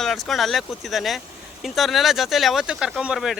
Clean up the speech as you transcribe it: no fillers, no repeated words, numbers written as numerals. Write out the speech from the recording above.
ಆಡ್ಸ್ಕೊಂಡು ಅಲ್ಲೇ ಕೂತಿದ್ದಾನೆ. ಇಂಥವ್ರನ್ನೆಲ್ಲ ಜೊತೆಲಿ ಯಾವತ್ತೂ ಕರ್ಕೊಂಬರ್ಬೇಡ್ರಿ.